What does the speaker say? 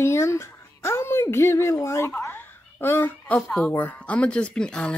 10, I'm gonna give it like a 4. I'm gonna just be honest.